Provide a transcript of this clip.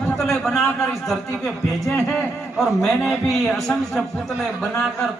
पुतले बनाकर इस धरती पे भेजे हैं और मैंने भी असंख्य पुतले बनाकर।